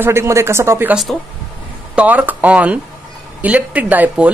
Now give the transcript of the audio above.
मध्ये कसा टॉपिक असतो? Torque on electric dipole.